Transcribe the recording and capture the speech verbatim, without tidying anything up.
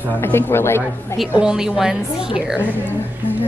I think we're like the only ones here.